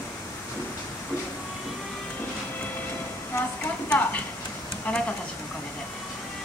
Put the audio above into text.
助かった。あなたたちのおかげで。